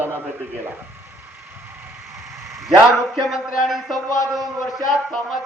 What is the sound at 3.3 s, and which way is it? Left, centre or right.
Speech, centre.